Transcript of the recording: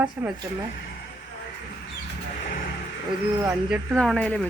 പ്രാവശ്യം വെച്ചമ്മേ? ഒരു 5-8 തവണയിലും.